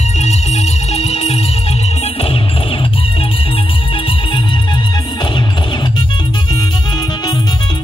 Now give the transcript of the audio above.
(no speech)